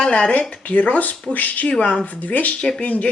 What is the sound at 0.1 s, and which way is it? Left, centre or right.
Speech, left.